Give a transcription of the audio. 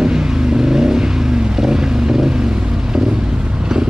(no speech)